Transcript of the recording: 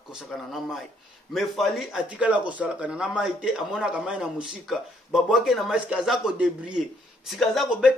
Kosakana na mai. Mais Fally atikala kosakana na mai te, amonaka mai na mosika, babwaki na mai, sika aza kodébrouiller, sika aza kobeta.